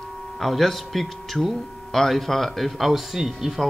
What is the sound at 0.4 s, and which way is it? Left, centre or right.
Speech, centre.